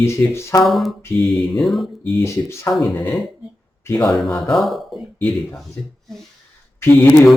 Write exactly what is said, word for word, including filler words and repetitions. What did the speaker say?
이십삼, B는 이십삼이네. 네. B가 얼마다? 네. 일이다. 그지? 네. 비 일이.